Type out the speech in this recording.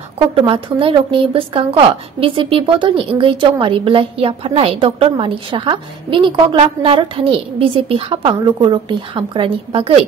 Koktwma thumnairokni bwskango BJP bodolni wngwi chongmari bwlai yapharnai Doctor Manik Saha bini koklam narwkthani BJP hapang lukurokni hamkraini bagwi.